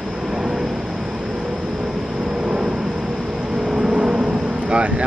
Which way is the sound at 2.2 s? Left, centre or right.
Right.